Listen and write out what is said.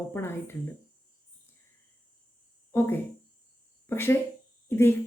Open ആയിട്ടുണ്ട്. Okay, പക്ഷേ ഇത്.